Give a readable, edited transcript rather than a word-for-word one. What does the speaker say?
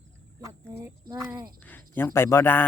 อยากไปได้ ยังไปบ่ได้